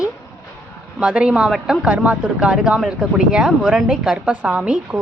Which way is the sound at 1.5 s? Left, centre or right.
Centre.